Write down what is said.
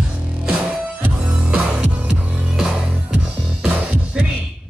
3.